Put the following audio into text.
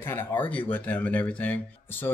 Kind of argue with them and everything. So.